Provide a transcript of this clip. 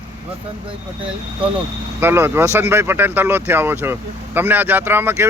વસંતભાઈ પટેલ, તલોદ. તલોદ. વસંતભાઈ પટેલ, તલોદથી આવો છો. તમને આ જાત્રામાં કેવી